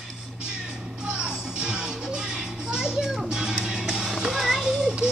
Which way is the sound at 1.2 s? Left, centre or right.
Centre.